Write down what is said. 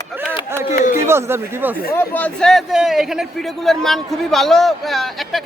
কি বলছে তানভীর, কি বলছে? ও বলছে যে এখানের পিঠেগুলোর মান খুবই ভালো, একটা।